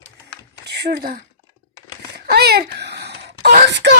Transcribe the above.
Şurada. Hayır. Az.